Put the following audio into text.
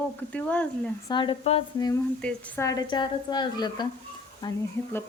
हो, किती वाजल्या? 5:30. मी म्हणते 4:30च वाजल्या आता. आणि इथलं.